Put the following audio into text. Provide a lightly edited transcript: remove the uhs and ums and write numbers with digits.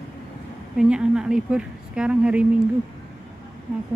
Banyak anak libur sekarang hari Minggu. Aku